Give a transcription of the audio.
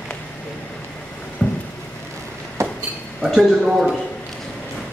Attention orders.